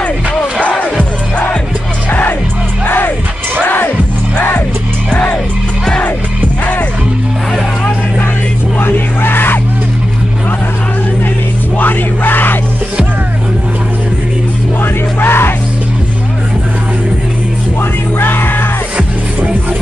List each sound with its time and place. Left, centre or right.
0.6 s music: left
2.0 s music: left
3.6 s music: left
5.1 s music: left
8.7 s music: left
11.8 s music: left
15.1 s music: left
18.2 s music: left